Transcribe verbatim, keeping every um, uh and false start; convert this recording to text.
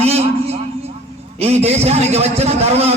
ఈ దేశానికి వచ్చిన తర్వాత.